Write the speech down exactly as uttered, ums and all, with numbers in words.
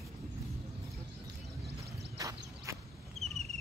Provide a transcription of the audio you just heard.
(no speech)